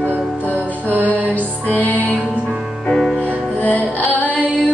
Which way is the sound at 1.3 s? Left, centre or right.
Left.